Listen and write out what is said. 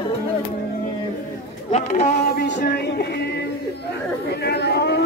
لا بشيء.